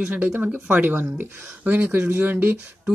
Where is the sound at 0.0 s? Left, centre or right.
Right.